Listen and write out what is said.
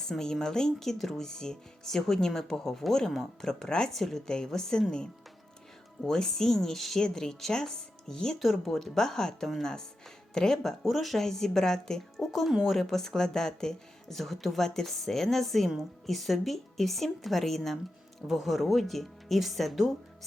Мої маленькі друзі! Сьогодні ми поговоримо про працю людей восени. У осінній щедрий час є турбот багато в нас. Треба урожай зібрати, у комори поскладати, зготувати все на зиму і собі, і всім тваринам. В огороді і в саду.